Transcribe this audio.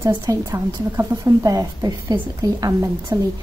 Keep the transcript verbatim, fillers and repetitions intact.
Does take time to recover from birth, both physically and mentally.